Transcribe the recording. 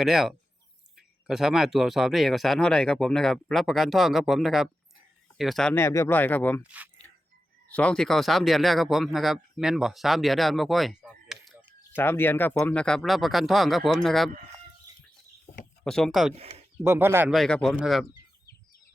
แล้ว ก็สามารถตรวจสอบได้เอกสารเขาได้ครับผมนะครับ รับประกันท่องครับผมนะครับ เอกสารแนบเรียบร้อยครับผม2ที่เข้า3 เดือนแล้วครับผมนะครับแม่นบ่3 เดือนแล้วบ่ค่อย3 เดือนครับผมนะครับ รับประกันท่องครับผมนะครับ ผสมเก้าเบิ่มพระล้านไว้ครับผมนะครับ